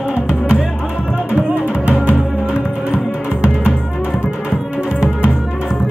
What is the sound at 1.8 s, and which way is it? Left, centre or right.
Music, right.